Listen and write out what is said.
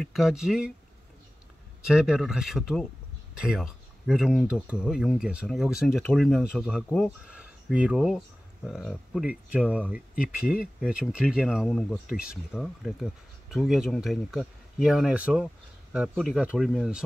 까지 재배를 하셔도 돼요. 요 정도 그 용기에서는 여기서 이제 돌면서도 하고 위로 뿌리 저 잎이 좀 길게 나오는 것도 있습니다. 그러니까 두 개 정도 되니까 이 안에서 뿌리가 돌면서.